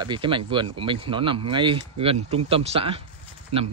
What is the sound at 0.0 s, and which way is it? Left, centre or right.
A man's voice, centre.